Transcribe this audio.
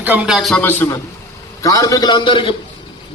Income tax సమస్య ఉన్నది. కార్మికులందరికీ.